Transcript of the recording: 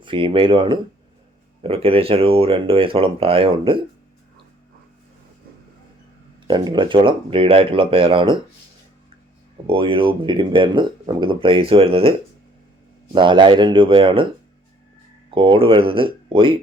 ഫീമെയിലുമാണ്. ഇവർക്ക് ഏകദേശം ഒരു 2 വയസ്സോളം പ്രായമുണ്ട്. 2 ക്ലച്ചോളം ബ്രീഡായിട്ടുള്ള പെയറാണ്. അപ്പോൾ ഈ ഒരു ബ്രീഡിംഗ് പെയറിന് നമുക്കിന്ന് പ്രൈസ് വരുന്നത് 4000 രൂപയാണ്. കോഡ് വരുന്നത് Y.